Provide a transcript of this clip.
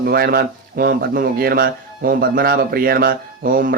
భవాయ నమః. ఓం పద్మముఖ్యే నమః. ఓం పద్మనాభప్రియ నమః. ఓం.